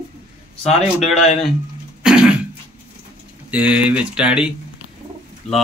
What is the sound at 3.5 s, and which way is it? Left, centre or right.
Speech, centre.